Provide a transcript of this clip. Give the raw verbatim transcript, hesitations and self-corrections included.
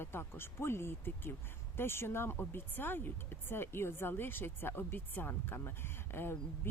Також політиків. Те, що нам обіцяють, це і залишиться обіцянками. Е,